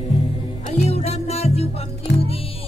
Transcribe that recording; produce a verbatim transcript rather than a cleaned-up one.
Aliu ram na jiu bam liu di.